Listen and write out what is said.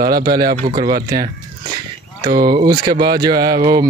पहले आपको करवाते हैं, तो उसके बाद जो है वो।